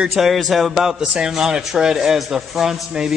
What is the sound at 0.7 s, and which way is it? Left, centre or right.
A man's voice, centre.